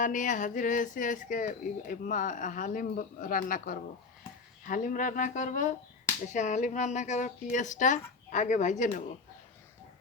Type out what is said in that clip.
নিয়ে হাজির হয়েছি আজকে হালিম রান্না করব। হালিম রান্না করব। সে হালিম রান্না করার পেঁয়াজটা আগে ভাজে নেব।